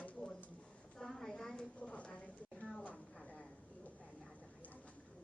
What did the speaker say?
คน สร้างรายได้ให้ผู้ประกอบการใน5 วันค่ะแต่ปี 68เนี่ยอาจจะขยายวันขึ้น